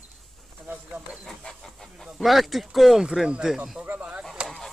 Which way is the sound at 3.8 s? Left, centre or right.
Right.